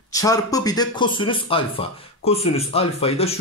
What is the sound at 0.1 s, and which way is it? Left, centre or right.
Speech, centre.